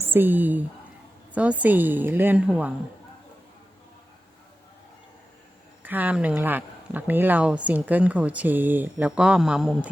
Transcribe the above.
4โซ่4เลื่อนห่วง ข้ามหนึ่งหลัก หลักนี้เรา single crochet แล้วก็มามุม